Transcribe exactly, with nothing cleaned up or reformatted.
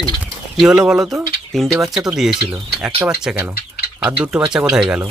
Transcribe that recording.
কি হলো বলো তো? তিনটে বাচ্চা তো দিয়েছিল, একটা বাচ্চা কেন? আর দুটো বাচ্চা কোথায় গেল?